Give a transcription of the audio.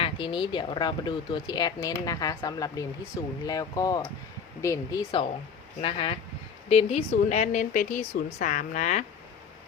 ทีนี้เดี๋ยวเรามาดูตัวที่แอดเน้นนะคะสำหรับเด่นที่ 0 แล้วก็เด่นที่ 2 นะคะ เด่นที่ 0 แอดเน้นไปที่ 03 นะ